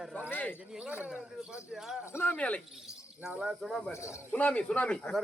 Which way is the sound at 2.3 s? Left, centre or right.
Left.